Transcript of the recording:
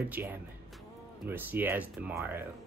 Gym. And we'll see you guys tomorrow.